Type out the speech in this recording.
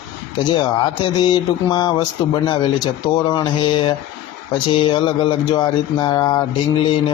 કે જે હાથેથી ટૂંકમાં વસ્તુ બનાવેલી છે. તોરણ છે, પછી અલગ અલગ જો આ રીતના ઢીંગલી ને.